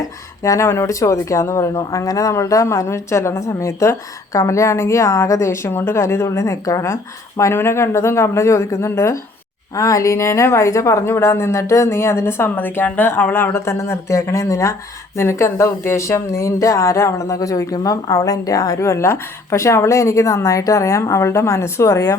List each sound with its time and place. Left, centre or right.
0.6 s speech: left
4.3 s speech: left
6.8 s speech: left
9.7 s speech: left